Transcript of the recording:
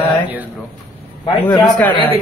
Yes bro. भाई क्या रहा है?